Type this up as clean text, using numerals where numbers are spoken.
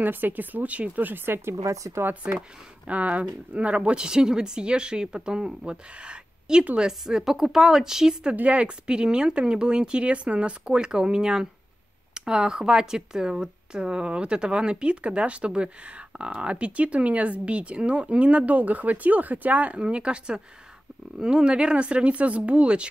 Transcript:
На всякий случай, тоже всякие бывают ситуации, на работе что-нибудь съешь и потом вот. Eatless покупала чисто для эксперимента, мне было интересно, насколько у меня хватит вот этого напитка, да, чтобы аппетит у меня сбить. Но ненадолго хватило, хотя, мне кажется, ну, наверное, сравниться с булочкой.